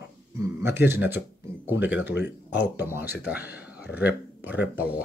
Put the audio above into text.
Mä tiesin, että se kundi, ketä tuli auttamaan sitä reppaloa.